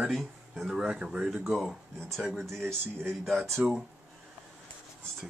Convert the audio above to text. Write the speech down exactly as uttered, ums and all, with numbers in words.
Ready in the rack and ready to go. The Integra D H C eighty point two. Let's take